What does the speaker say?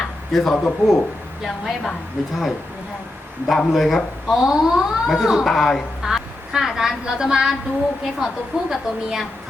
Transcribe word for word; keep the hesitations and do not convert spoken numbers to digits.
เกสรตัวผู้ ยังไม่บาน ไม่ใช่ ไม่ใช่ ดำเลยครับ อ๋อ มันก็คือตาย ค่ะอาจารย์เราจะมาดูเกสรตัวผู้กับตัวเมีย